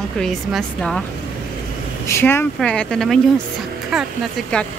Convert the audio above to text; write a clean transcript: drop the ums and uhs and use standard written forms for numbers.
Christmas, no? Siyempre, ito naman yung sikat na sikat.